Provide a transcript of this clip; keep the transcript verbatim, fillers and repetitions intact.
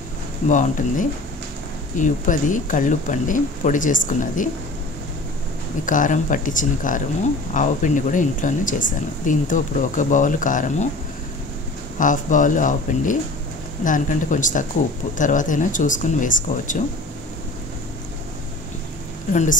బాగుంటుంది. ఈ ఉప్పు అది కళ్ళుప్పు అండి, పొడి చేసుకున్నది. ఈ కారం పట్టించిన కారము, ఆవపిండి కూడా ఇంట్లోనే చేశాను. దీంతో ఇప్పుడు ఒక బౌల్ కారము, హాఫ్ బౌల్ ఆవపిండి, దానికంటే కొంచెం తక్కువ ఉప్పు, తర్వాత అయినా చూసుకుని వేసుకోవచ్చు. రెండు.